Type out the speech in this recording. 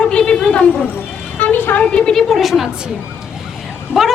স্মারকলিপি প্রদান করব। আমি স্মারকলিপিটি পড়ে শোনাচ্ছি। বড়।